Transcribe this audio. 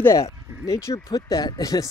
That nature put that in a